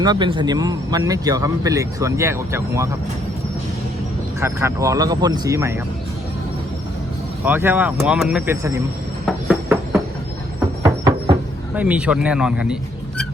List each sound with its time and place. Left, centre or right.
0.0 s speech: centre
4.4 s speech: centre
7.4 s speech: centre
9.2 s a sound: centre
11.7 s speech: centre